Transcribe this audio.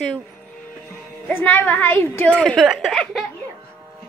That's not even how you do it.